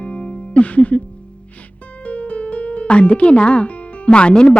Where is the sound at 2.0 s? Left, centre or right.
Left.